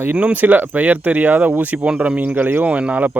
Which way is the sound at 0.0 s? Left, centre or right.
Right.